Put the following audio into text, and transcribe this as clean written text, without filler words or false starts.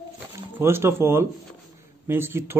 First of all मैं इसकी थोड़ा।